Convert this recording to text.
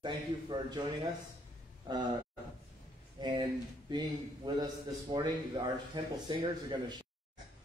Thank you for joining us and being with us this morning. Our temple singers are going to.